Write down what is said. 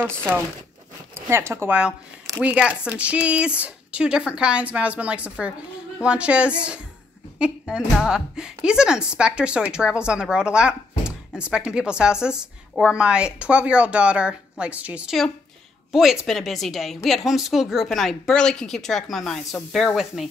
So that took a while. We got some cheese, two different kinds. My husband likes them for lunches. And he's an inspector, so he travels on the road a lot, inspecting people's houses. Or my 12-year-old daughter likes cheese too. Boy, it's been a busy day. We had homeschool group, and I barely can keep track of my mind, so bear with me.